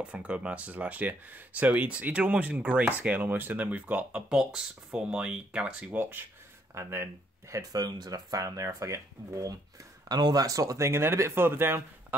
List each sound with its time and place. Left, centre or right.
0.0 s speech: centre
5.9 s speech: right
7.5 s speech: right
10.0 s speech: right
10.4 s speech: right
10.9 s speech: right